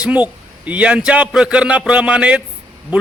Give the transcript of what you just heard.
देशमुख यांच्या प्रकरणाप्रमाणेच.